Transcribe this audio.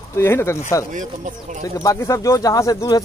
तो यही ना करना सर, ठीक है। बाकी सब जो जहाँ से दूर है।